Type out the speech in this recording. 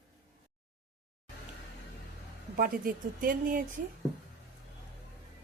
বাটিতে একটু তেল নিয়েছি।